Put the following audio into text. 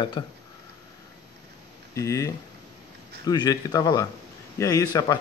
E do jeito que estava lá. E é isso, é a partir.